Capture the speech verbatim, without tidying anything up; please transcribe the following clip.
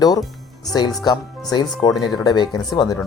Door sales come sales കോർഡിനേറ്ററുടെ vacancy വന്നിട്ടുണ്ട്.